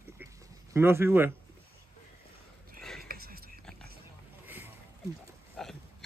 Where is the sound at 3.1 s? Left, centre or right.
Right.